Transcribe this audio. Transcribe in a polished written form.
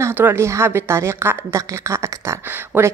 نهضروا عليها بطريقة دقيقة أكثر. ولكن.